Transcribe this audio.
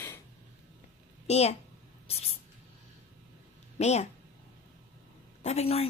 Mia. Psst, psst. Mia. Stop ignoring.